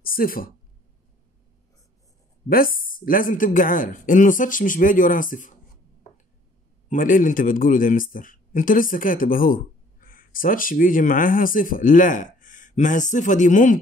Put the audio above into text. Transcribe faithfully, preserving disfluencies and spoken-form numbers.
صفة، بس لازم تبقى عارف انه such مش بيجي وراها صفة. امال إيه اللي انت بتقوله ده يا مستر؟ انت لسه كاتب اهو such بيجي معاها صفة. لا، ما هي الصفة دي ممكن.